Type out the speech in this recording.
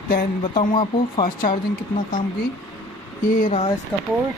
Then बताऊँगा आपको fast charging कितना काम की। ये रहा इसका पोर्ट।